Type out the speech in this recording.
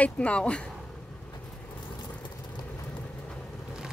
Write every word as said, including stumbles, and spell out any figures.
Right now.